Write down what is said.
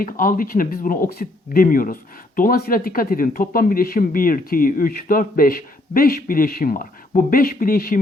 Aldığı için de biz bunu oksit demiyoruz. Dolayısıyla dikkat edin. Toplam bileşim 1, 2, 3, 4, 5. 5 bileşim var. Bu 5 bileşim.